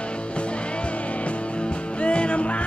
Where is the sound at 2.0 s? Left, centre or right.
Left.